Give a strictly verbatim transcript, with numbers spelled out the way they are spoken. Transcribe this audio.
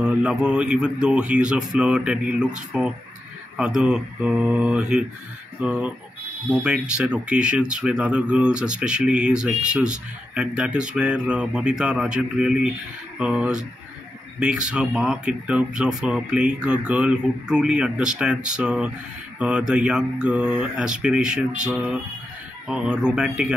Lover, even though he is a flirt and he looks for other uh, his, uh, moments and occasions with other girls, especially his exes. And that is where uh, Mamitha Rajan really uh, makes her mark in terms of uh, playing a girl who truly understands uh, uh, the young uh, aspirations, uh, uh, romantic.